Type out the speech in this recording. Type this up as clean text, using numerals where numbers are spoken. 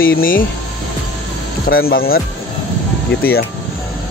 Ini keren banget gitu ya.